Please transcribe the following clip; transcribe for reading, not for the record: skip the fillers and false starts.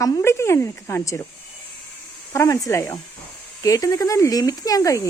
Complete ഞാൻ നിനക്ക് കാണിച്ചു തരും. പറ, മനസ്സിലായോ? കേട്ട് നിൽക്കുന്ന ലിമിറ്റ് ഞാൻ കഴിഞ്ഞു.